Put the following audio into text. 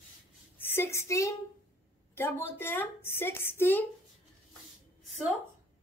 16 क्या बोलते हैं हम? 16। सो।